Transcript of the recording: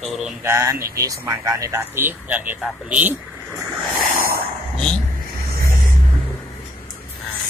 Turunkan ini semangkane tadi yang kita beli. Ini. Nah,